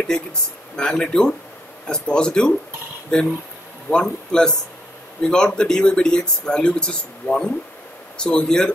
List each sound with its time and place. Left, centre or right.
0.7 s speech: centre